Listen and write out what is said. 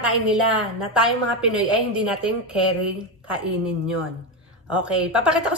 Nila na tayong mga Pinoy ay hindi natin carry kainin yon. Okay, papakita ko.